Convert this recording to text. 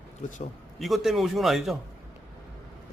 그렇죠. 이것 때문에 오신 건 아니죠?